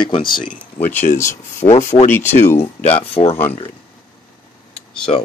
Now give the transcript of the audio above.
Frequency, which is 442.400. So